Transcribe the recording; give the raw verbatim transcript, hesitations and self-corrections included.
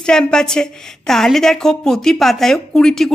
Stamp আছে। তাহলে দেখো প্রতি পাতায়ও কুড়িটি।